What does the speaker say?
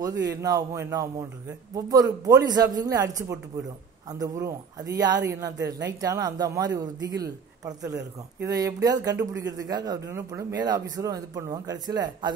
போது என்ன ஆகுமோ என்ன ஆகுமோன்னு இருக்கு. ஒவ்வொரு போலீஸ் ஆஃபீஸருங்களையும் அடிச்சு போட்டு போயிடும் அந்த உருவம். அது யாரு என்ன தெரியும். நைட் ஆனால் அந்த மாதிரி ஒரு திகில் படத்தில் இருக்கும். இதை எப்படியாவது கண்டுபிடிக்கிறதுக்காக அவர் என்ன பண்ணும், மேல ஆஃபீஸரும் இது பண்ணுவாங்க. கடைசியில் அது.